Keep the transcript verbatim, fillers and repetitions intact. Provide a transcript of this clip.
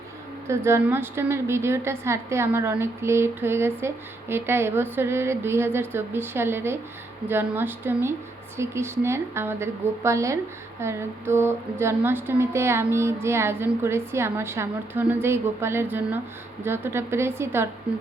তো জন্মাষ্টমীর ভিডিওটা ছাড়তে আমার অনেক লেট হয়ে গেছে। এটা এবছরের দুই হাজার চব্বিশ সালের জন্মাষ্টমী, শ্রীকৃষ্ণের, আমাদের গোপালের। তো জন্মাষ্টমীতে আমি যে আয়োজন করেছি আমার সামর্থ্য অনুযায়ী গোপালের জন্য যতটা পেরেছি।